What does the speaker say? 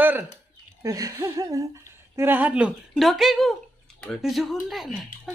Istirahat lho. Ndoke iku. Wis rek lho.